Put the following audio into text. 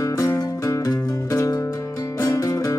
(no speech)